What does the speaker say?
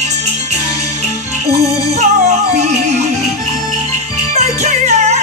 有保庇来去。